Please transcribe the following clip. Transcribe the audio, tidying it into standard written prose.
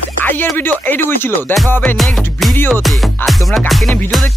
আজকের ভিডিও এইটুকুই ছিল, দেখা হবে নেক্সট ভিডিওতে। আর তোমরা কাকে নিয়ে ভিডিও দেখতে